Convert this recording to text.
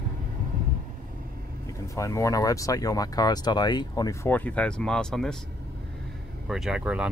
You can find more on our website, yomaccars.ie. Only 40,000 miles on this. We're Jaguar Land